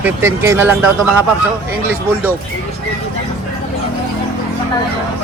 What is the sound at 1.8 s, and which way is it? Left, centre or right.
Speech, centre.